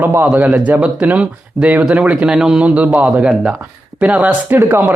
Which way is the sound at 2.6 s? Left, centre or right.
Centre.